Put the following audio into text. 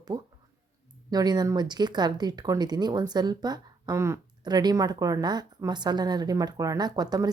ನೋಡಿ, ನಾನು ಮಜ್ಜಿಗೆ ಕರೆದು ಇಟ್ಕೊಂಡಿದ್ದೀನಿ. ಒಂದು ಸ್ವಲ್ಪ ರೆಡಿ ಮಾಡ್ಕೊಳ್ಳೋಣ, ಮಸಾಲೆನ ರೆಡಿ ಮಾಡ್ಕೊಳ್ಳೋಣ. ಕೊತ್ತಂಬರಿ.